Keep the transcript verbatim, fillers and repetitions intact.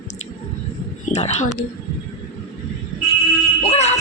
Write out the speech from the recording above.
দাঁড়া। ওখানে।